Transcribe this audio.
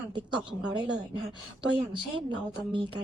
TikTok ของเราได้เลยนะคะ ตัวอย่างเช่นเราจะมีการ